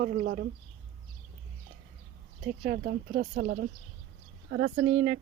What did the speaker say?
Marullarım. Tekrardan pırasalarım. Arasını yine